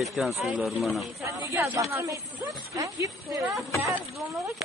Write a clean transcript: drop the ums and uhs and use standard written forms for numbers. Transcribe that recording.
Ketgan suvlar mana.